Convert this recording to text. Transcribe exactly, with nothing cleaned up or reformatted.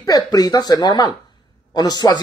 Peut être président, c'est normal. On ne choisit.